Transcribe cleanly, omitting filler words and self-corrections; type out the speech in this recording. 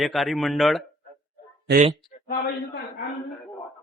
कार्यकारी मंडळ हे.